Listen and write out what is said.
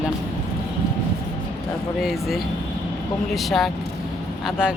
তারপরে এই যে কমলি শাক, আদা।